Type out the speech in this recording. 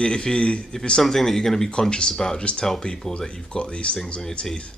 If it's something that you're going to be conscious about, just tell people that you've got these things on your teeth.